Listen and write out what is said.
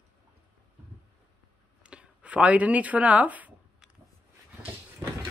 Val je er niet vanaf?